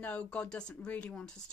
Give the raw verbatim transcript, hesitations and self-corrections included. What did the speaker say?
No, God doesn't really want us.